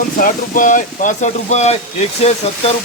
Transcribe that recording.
60 रुपये, 65 रुपये, 170.